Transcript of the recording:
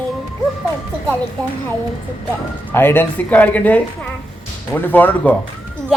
എനിക്ക് പറ്റി കളിക്കാൻ hide and seek. Hide and seek കളിക്കണ്ടേ? Unni phone എടുക്കോ?